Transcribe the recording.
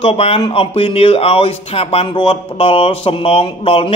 ក៏បានអំពាវនាវឲ្យស្ថាប័នរដ្ឋផ្ដល់សំណងដល់។